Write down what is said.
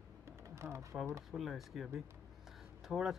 हाँ, पावरफुल है इसकी। अभी थोड़ा।